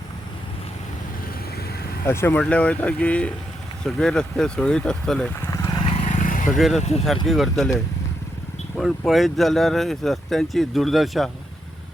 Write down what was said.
अशें म्हटलें वयता की सगळे रस्ते सुरळीत आसतले, सगळे रस्ते सारके करतले, पण पळयत जाल्यार रस्त्यांची दुर्दशा.